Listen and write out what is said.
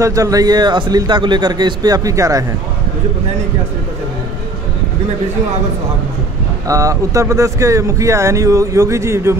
चल रही है अश्लीलता को लेकर के, इस पर आपकी क्या राय है? मुझे पता ही नहीं क्या अश्लीलता चल रही है, अभी मैं बिजी हूँ आग और सुहाग में। उत्तर प्रदेश के मुखिया यानी योगी जी जो।